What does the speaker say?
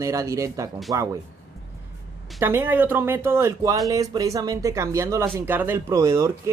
Manera directa con Huawei. También hay otro método, el cual es precisamente cambiando la SIM card del proveedor que